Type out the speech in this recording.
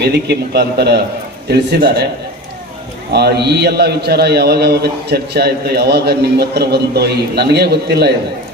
ವೇದಿಕೆ ಮುಖಾಂತರ ತಿಳಿಸಿದ್ದಾರೆ. ಈ ಎಲ್ಲ ವಿಚಾರ ಯಾವಾಗ ಯಾವಾಗ ಚರ್ಚೆ ಆಯಿತು, ಯಾವಾಗ ನಿಮ್ಮ ಹತ್ರ ಬಂತು, ಈ ನನಗೆ ಗೊತ್ತಿಲ್ಲ ಇದು.